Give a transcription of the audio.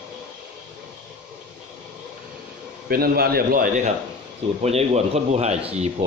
เป็นอันว่าเรียบร้อยเด้ครับ สูตรพ่อใหญ่อ้วนคนผู้ฮ้ายขี้โพ